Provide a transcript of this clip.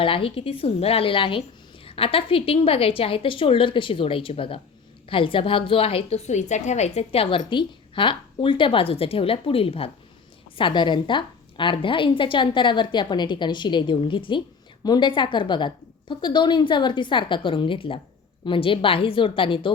गळाही किती सुंदर आलेला आहे. आता फिटिंग बघायची आहे तर शोल्डर कशी जोडायची बघा. खालचा भाग जो आहे तो सुईचा ठेवायचा, त्यावरती हा उलट्या बाजूचा ठेवला पुढील भाग. साधारणतः अर्ध्या इंचाच्या अंतरावरती आपण या ठिकाणी शिलाई देऊन घेतली. मुंड्याचा आकार बघा, फक्त 2 इंचावरती सारखा करून घेतला, म्हणजे बाही जोडताना तो.